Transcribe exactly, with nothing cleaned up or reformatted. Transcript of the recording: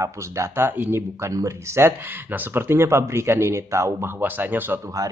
Hapus data, ini bukan mereset. Nah, sepertinya pabrikan ini tahu bahwasanya suatu hari